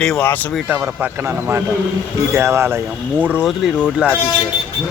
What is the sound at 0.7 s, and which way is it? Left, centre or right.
Speech, right.